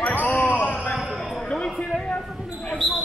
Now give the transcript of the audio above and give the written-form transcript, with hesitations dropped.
Can we see that ass up in the